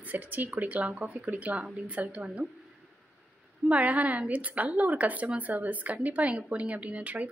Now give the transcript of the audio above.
சரி டீ குடிக்கலாம், காஃபி குடிக்கலாம் அப்படின்னு சொல்லிட்டு வந்தோம். ரொம்ப அழகான ஆம்பியன்ஸ், நல்ல ஒரு கஸ்டமர் சர்வீஸ். கண்டிப்பாக நீங்கள் போனீங்க அப்படின்னா ட்ரை.